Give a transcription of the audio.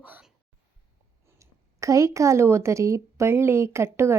ಕೈಕಾಲು ಒದರಿ ಬಳ್ಳಿ ಕಟ್ಟುಗಳ.